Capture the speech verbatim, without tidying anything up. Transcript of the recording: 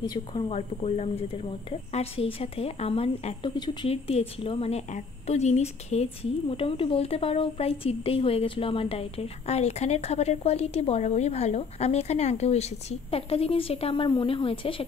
কিছুক্ষণ গল্প করলাম নিজেদের মধ্যে। আর সেই সাথে আমান এত কিছু ট্রিট দিয়েছিল, মানে এত জিনিস খেয়েছি, মোটামুটি বলতে পারো প্রায় চিট ডেই হয়ে গেছিলো আমার ডায়েটের। আর এখানের খাবারের কোয়ালিটি বরাবরই ভালো, আমি এখানে আগেও এসেছি। একটা জিনিস যেটা আমার মনে হয়েছে সেটা।